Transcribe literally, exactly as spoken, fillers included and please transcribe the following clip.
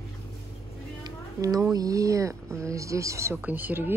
Ну и здесь все консервируется.